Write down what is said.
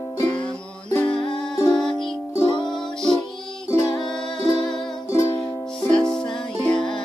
名もない星がささや。